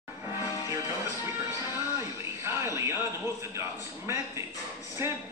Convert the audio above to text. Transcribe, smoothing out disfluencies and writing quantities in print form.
Here come the sweepers. Highly, highly unorthodox methods. Sent.